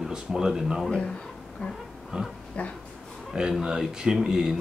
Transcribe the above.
It was smaller than now, right? Yeah, correct. Huh? Yeah. And it came in.